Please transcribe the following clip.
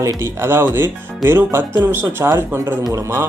அதாவது வெறும் 10 நிமிஷம் சார்ஜ் பண்ணுறது மூலமாக.